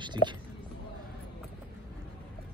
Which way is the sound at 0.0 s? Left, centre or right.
Centre.